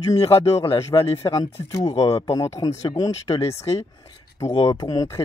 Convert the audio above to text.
Du Mirador, là, je vais aller faire un petit tour pendant 30 secondes, je te laisserai pour montrer.